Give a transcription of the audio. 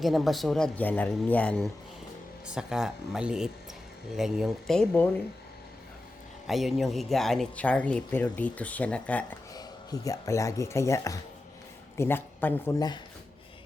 Ng basura, dyan na rin yan. Saka maliit lang yung table. Ayun yung higaan ni Charlie, pero dito siya nakahiga palagi. Kaya tinakpan ko na.